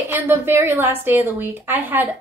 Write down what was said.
And the very last day of the week, I had